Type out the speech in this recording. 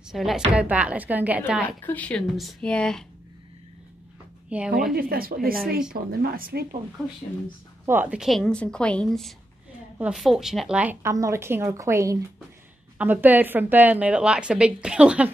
So let's go back. Let's go and get a diet. Like cushions. Yeah. Yeah. I wonder if that's what they sleep on. They might sleep on cushions. What, the kings and queens? Yeah. Well, unfortunately, I'm not a king or a queen. I'm a bird from Burnley that likes a big pillow.